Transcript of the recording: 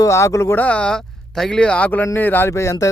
ఆకులు కూడా తగిలి ఆకులన్నీ రాలిపోయి ఎంత.